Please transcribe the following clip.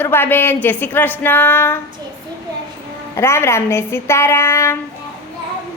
કૃપાબેન, જય શ્રી કૃષ્ણ. જય શ્રી કૃષ્ણ. રામ રામ ને સીતારામ. રામ રામ.